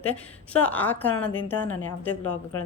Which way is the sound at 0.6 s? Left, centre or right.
Centre.